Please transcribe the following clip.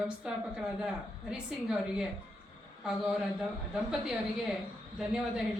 ವ್ಯವಸ್ಥಾಪಕರಾದ ಹರಿಸಿಂಗ್ ಅವರಿಗೆ ಹಾಗೂ ಅವರ ದಂಪತಿಯವರಿಗೆ ಧನ್ಯವಾದ.